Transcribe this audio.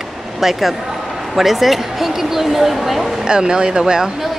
Like a, what is it? Pink and blue Millie the Whale. Oh, Millie the Whale.